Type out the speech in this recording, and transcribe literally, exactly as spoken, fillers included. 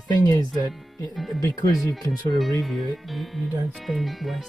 Thing is that because you can sort of review it, you, you don't spend waste.